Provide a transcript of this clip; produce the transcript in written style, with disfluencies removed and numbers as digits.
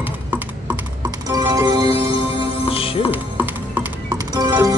Shoot.